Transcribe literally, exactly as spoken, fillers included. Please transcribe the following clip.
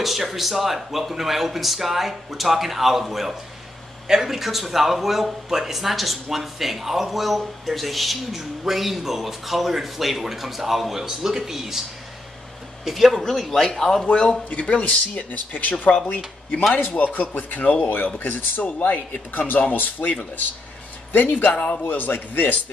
It's Jeffrey Saad. Welcome to my open sky. We're talking olive oil. Everybody cooks with olive oil, but it's not just one thing. Olive oil, there's a huge rainbow of color and flavor when it comes to olive oils. Look at these. If you have a really light olive oil, you can barely see it in this picture probably. You might as well cook with canola oil because it's so light it becomes almost flavorless. Then you've got olive oils like this.